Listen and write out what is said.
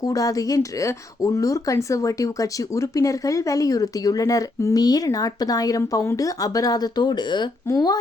கூடாது என்று உள்ளூர் கன்சர்வேட்டிவ் கட்சி உறுப்பினர்கள் வலியுறுத்தியுள்ளனர். மீர் 40,000 பவுண்டு அபராதத்தோடு